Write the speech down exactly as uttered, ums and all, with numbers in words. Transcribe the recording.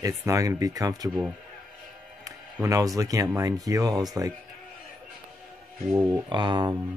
It's not gonna be comfortable. When I was looking at mine heal, I was like, whoa, um,